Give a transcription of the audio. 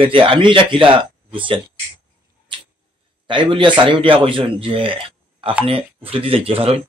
আমি ইটা কিলা বুঝছি। তাই বুলিয়া স্যারে উঠিয়া কইছইন যে আপনে উপরেদি যাইতে পারইন।